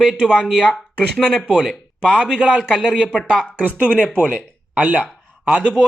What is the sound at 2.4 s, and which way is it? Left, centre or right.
Speech, centre.